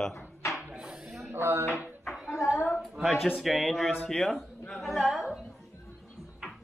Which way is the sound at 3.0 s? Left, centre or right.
Centre.